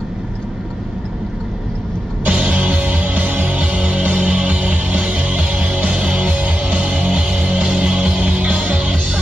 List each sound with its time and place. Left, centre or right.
2.2 s music: right
8.5 s music: right